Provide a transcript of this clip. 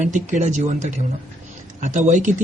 Romantic किडा जिवंत ठेवणं. आता वय किती?